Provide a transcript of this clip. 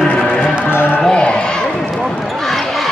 Rams on the ball.